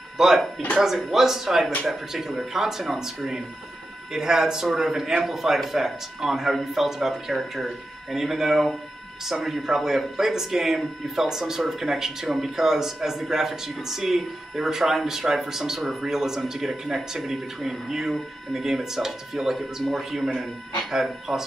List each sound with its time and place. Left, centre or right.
0.8 s speech: centre
4.1 s speech: centre